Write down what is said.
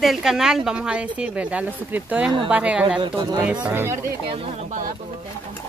Del canal, vamos a decir, ¿verdad? Los suscriptores nos va a regalar todo eso. El señor dice que ya no se los va a dar porque ustedes están.